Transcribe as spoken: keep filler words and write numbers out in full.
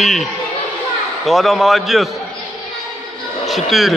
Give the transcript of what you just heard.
Три. Да, да, молодец. Четыре.